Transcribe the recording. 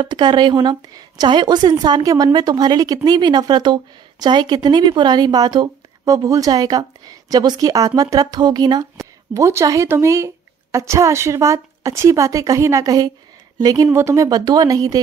तृप्त कर रहे हो ना, चाहे उस इंसान के मन में तुम्हारे लिए कितनी भी नफरत हो, चाहे कितनी भी पुरानी बात हो, वो भूल जाएगा। जब उसकी आत्मा तृप्त होगी ना, वो चाहे तुम्हें अच्छा आशीर्वाद, अच्छी बातें कहे ना कहे, लेकिन वो तुम्हें बद्दुआ नहीं देगा।